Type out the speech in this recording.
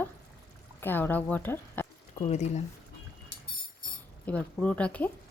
কেওড়া ওয়াটার করে দিলাম। এবার পুরোটাকে।